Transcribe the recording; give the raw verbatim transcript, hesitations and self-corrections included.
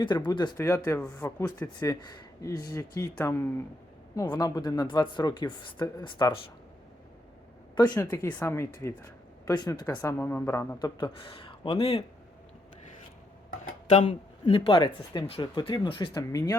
Твітер буде стояти в акустиці, якій там, ну, вона буде на двадцять років старша. Точно такий самий твітер, точно така сама мембрана. Тобто вони там не паряться з тим, що потрібно щось там міняти.